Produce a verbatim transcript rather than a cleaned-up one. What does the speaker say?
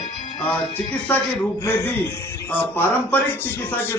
चिकित्सा के रूप में भी, पारंपरिक चिकित्सा के।